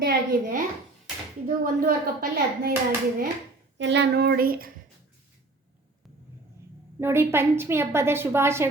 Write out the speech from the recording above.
ಆಗಿದೆ. ಇದು 1.5 ಕಪ್ಪಲ್ಲಿ 15 ಆಗಿದೆ. ಎಲ್ಲ ನೋಡಿ ನೋಡಿ. ಪಂಚಮಿ ಹಬ್ಬದ ಶುಭಾಶಯ.